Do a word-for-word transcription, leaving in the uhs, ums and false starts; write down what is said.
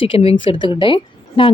Chicken wings எடுத்துக்கிட்டேன். நான்.